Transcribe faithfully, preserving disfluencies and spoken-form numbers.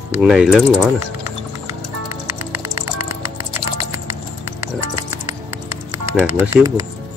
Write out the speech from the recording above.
Này lớn nhỏ nè. Nè, nhỏ xíu luôn.